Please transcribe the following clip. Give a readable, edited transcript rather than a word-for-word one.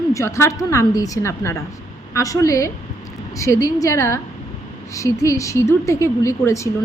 যথার্থ নাম দিয়েছেন আপনারা। আসলে সেদিন যারা সিঁথির সিঁদুর থেকে গুলি করেছিল।